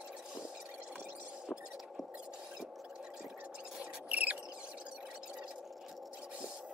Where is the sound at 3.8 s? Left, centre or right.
Right.